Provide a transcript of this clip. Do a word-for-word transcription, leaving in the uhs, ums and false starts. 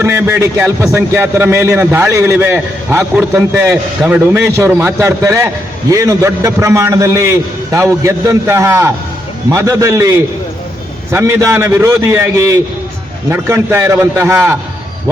ಮೂರನೇ ಬೇಡಿಕೆ ಅಲ್ಪಸಂಖ್ಯಾತರ ಮೇಲಿನ ದಾಳಿಗಳಿವೆ. ಆ ಕುರಿತಂತೆ ಕನ್ನಡ ಉಮೇಶ್ ಅವರು ಮಾತಾಡ್ತಾರೆ. ಏನು ದೊಡ್ಡ ಪ್ರಮಾಣದಲ್ಲಿ ತಾವು ಗೆದ್ದಂತಹ ಮದದಲ್ಲಿ ಸಂವಿಧಾನ ವಿರೋಧಿಯಾಗಿ ನಡ್ಕೊಳ್ತಾ ಇರುವಂತಹ.